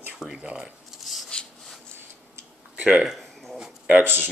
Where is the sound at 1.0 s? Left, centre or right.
Centre.